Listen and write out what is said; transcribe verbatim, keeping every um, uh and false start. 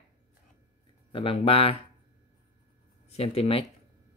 là bằng ba xăng ti mét.